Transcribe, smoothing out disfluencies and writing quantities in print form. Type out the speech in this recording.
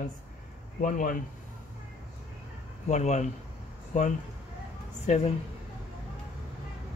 1 1 1 1 1 7.